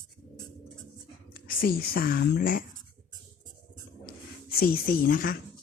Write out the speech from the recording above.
43 และ 44 นะคะ